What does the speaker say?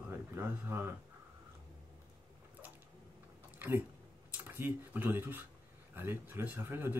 Et puis là, ça. Allez, parti, bonne journée à tous. Allez, je vous laisse la fin de la.